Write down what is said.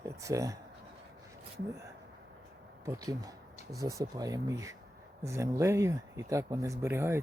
Це потім засипаємо їх землею, і так вони зберігаються.